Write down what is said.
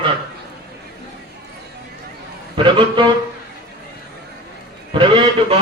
ప్రభుత్వం ప్రైవేటు.